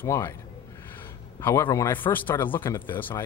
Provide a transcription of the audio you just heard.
Wide. However, when I first started looking at this, and I